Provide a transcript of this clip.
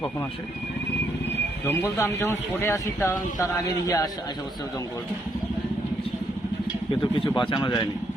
কখন আসে? দমকল তো আমি যখন স্পটে আসি তার আগে দেখি আসে বসে দমকল। কিন্তু কিছু বাঁচানো যায়নি।